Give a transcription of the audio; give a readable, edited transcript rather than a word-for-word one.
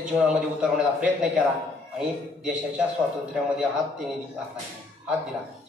जीवनामध्ये उतरवण्याचा प्रयत्न केला आणि देशाच्या स्वातंत्र्यामध्ये हात त्यांनी हात दिला.